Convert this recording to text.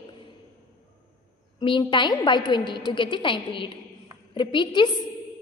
Mean time by 20 to get the time period. Repeat this.